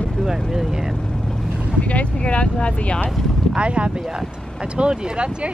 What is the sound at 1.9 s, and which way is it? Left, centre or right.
Speech, left.